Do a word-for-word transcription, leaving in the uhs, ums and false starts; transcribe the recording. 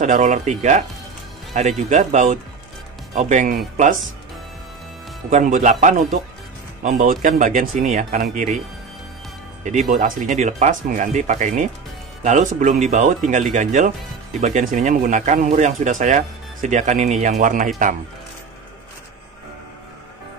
Ada roller tiga, ada juga baut obeng plus, ukuran baut delapan untuk membautkan bagian sini ya, kanan kiri. Jadi baut aslinya dilepas, mengganti pakai ini. Lalu sebelum dibaut tinggal diganjel di bagian sininya menggunakan mur yang sudah saya sediakan ini yang warna hitam.